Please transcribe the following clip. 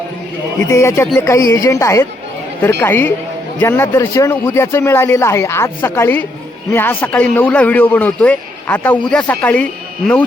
इथे याच्यातले काही एजंट आहेत, तर काही ज्यांना दर्शन उद्याचं मिळालेलं आहे. आज सकाळी मी आज सकाळी 9ला व्हिडिओ बनवतोय. आता उद्या सकाळी 9.